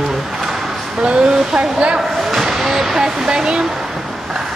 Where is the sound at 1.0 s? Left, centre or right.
Right.